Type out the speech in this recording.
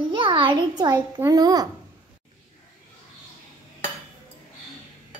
അടിച്ച് വയ്ക്കണു.